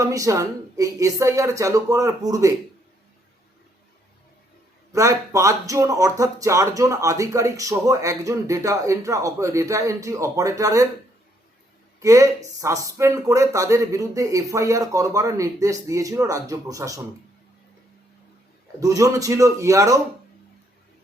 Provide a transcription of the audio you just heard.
Commission এই SIR চালু করার পূর্বে প্রায় পাঁচজন, অর্থাৎ চারজন আধিকারিক সহ একজন ডেটা এন্ট্রি অপারেটরের কে সাসপেন্ড করে তাদের বিরুদ্ধে এফআইআর করবার নির্দেশ দিয়েছিল রাজ্য প্রশাসনকে। দুজন ছিল ইআরও।